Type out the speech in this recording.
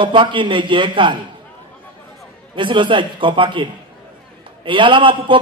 Aikopakin ne ejai ekal. Ŋesi ilosi aikopakin. Eyalama apupokin.